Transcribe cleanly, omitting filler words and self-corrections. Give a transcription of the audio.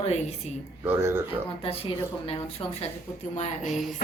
হয়ে গেছি। ডর হয়ে গেছে। এখন তার সেই রকম না, এখন সংসারের প্রতি মায়া হয়ে গেছে।